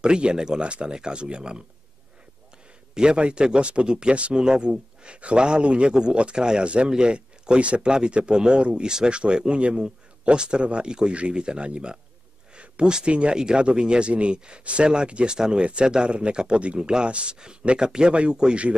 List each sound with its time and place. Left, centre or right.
0.0 s speech: right
2.9 s speech: right